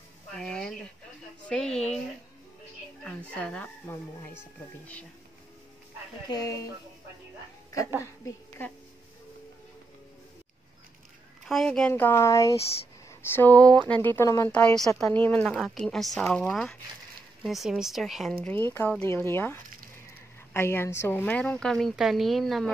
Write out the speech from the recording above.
And saying, ang sarap mamuhay sa probinsya. Okay. Cut na, be, cut. Hi again, guys. So, nandito naman tayo sa taniman ng aking asawa na si Mr. Henry Caudilla. Ayan, so mayroon kaming tanim na